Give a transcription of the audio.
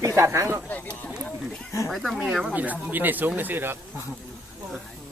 ปีศาจหางเนาะ ไปตั้งเมียมัน บินได้สูงซื่อๆดอก